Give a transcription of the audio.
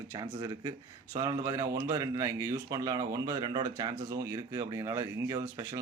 Chances இருக்குது. So அதனால் வந்து பார்த்தீங்கன்னா 9 2 நான் இங்கே யூஸ் பண்ணல. ஆனால் 9 2ஓட சான்சஸும் இருக்குது அப்படிங்கிறனால இங்கே வந்து ஸ்பெஷல்.